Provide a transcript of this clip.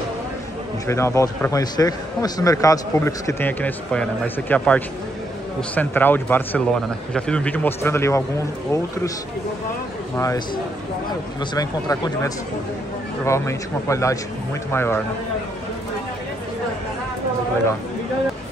A gente vai dar uma volta para conhecer como esses mercados públicos que tem aqui na Espanha, né? Mas essa aqui é a parte, o central de Barcelona, né? Eu já fiz um vídeo mostrando ali alguns outros, mas você vai encontrar condimentos provavelmente com uma qualidade muito maior, né? Muito legal.